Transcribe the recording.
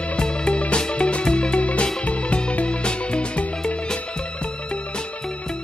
(no speech)